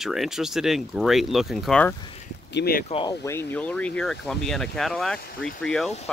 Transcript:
You're interested in, great looking car. Give me a call, Wayne Ulery here at Columbiana Cadillac, 330.